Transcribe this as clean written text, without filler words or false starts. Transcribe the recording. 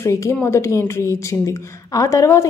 ఇండస్ట్రీకి మొదటి ఎంట్రీ ఇచ్చింది. ఆ తర్వాత.